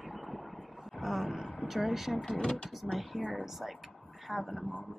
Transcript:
Dry shampoo because my hair is like having a moment.